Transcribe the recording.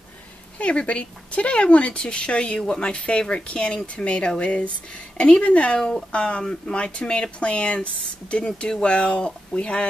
Hey everybody, today I wanted to show you what my favorite canning tomato is. And even though my tomato plants didn't do well, we had